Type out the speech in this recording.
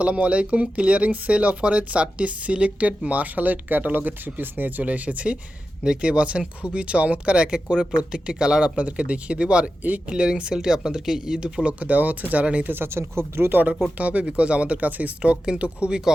আসসালামু আলাইকুম। Clearing sell অফারে চারটি সিলেক্টেড মার্শালের ক্যাটালগের থ্রি পিস নিয়ে চলে এসেছি। দেখতেই পাচ্ছেন খুবই চমৎকার, এক এক করে প্রত্যেকটি কালার আপনাদেরকে দেখিয়ে দেবো। আর এই ক্লিয়ারিং সেলটি আপনাদেরকে ঈদ উপলক্ষে দেওয়া হচ্ছে। যারা নিতে চাচ্ছেন খুব দ্রুত অর্ডার করতে হবে, because আমাদের কাছে স্টক কিন্তু খুবই কম।